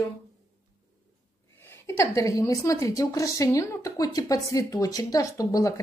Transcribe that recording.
Итак, дорогие мои, смотрите, украшение, ну, такой типа цветочек, да, чтобы было.